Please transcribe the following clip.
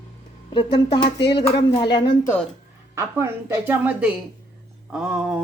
प्रथमतः तेल गरम झाल्यानंतर आपण त्याच्यामध्ये